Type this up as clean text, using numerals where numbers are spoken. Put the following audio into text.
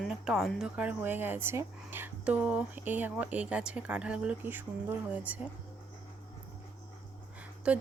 অনেকটা অন্ধকার হয়ে গেছে। তো এই গাছের কাঁঠালগুলো কি সুন্দর হয়েছে। তো।